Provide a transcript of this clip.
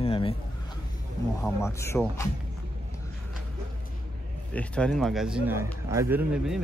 Ҳами Муҳаммадшоҳ беҳтарин магазин. Ай берун мебинем.